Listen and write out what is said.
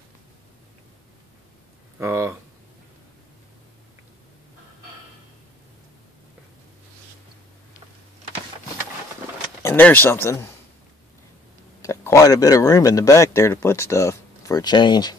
And there's something. Got quite a bit of room in the back there to put stuff for a change.